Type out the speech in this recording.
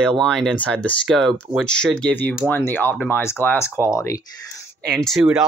Aligned inside the scope, which should give you, one, the optimized glass quality, and two, it